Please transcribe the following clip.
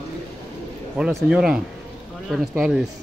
Hola, señora. Hola. Buenas tardes.